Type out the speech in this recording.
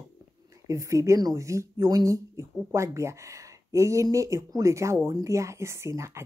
Eve be nɔvi ye wonyi eku ku agbea. Eye ne eku le dza wɔ ŋɖea esena.